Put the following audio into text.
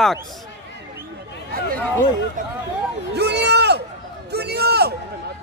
Max. Juninho! Juninho!